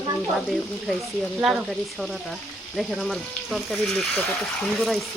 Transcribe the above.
বাদে উঠাইছি আমি তরকারি সরাটা। দেখেন আমার তরকারির লুকটা কত সুন্দর আইছে।